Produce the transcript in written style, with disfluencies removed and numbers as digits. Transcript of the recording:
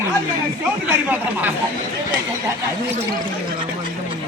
செவுட்டு கறி மாத்திரமா?